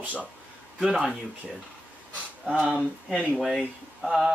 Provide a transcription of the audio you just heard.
So good on you, kid. Anyway.